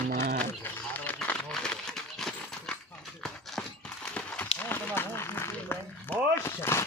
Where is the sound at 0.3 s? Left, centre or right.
Left.